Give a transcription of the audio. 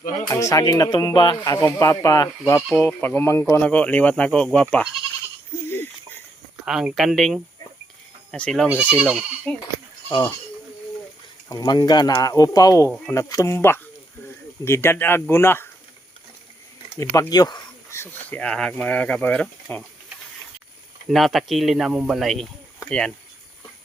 Ang saging natumba, akong papa, gwapo, pag umangko nako, liwat nako, gwapa. Ang kanding, nasilong sa silong. Oh. Ang mangga na upaw, natumba. Gidadag guna. Ibagyo. Si ahak mga kapagaro. Oh. Natakili na mong balay. Ayan.